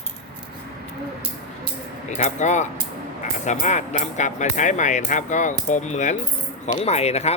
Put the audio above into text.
นี่ครับก็ สามารถนำกลับมาใช้ใหม่นะครับ ก็คมเหมือนของใหม่นะครับ